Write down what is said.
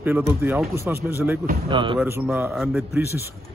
Spila dálítið í ágúst fannst mér þessi leikur. Þetta væri svona enn einn pre-season.